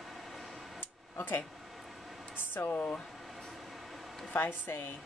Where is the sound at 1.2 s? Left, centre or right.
Left.